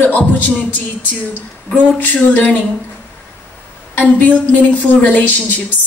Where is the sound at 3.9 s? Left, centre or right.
Left.